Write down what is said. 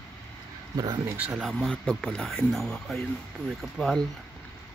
Maraming salamat. Pagpalain nawa kayo ng Kapal.